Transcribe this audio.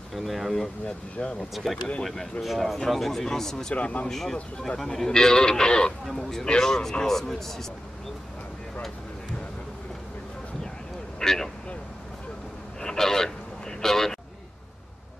And then Не объезжаем, а it's like equipment. Я могу сбрасывать при помощи этой камеры. Первый взвод. Я могу сбрасывать. Принял. Второй. Второй.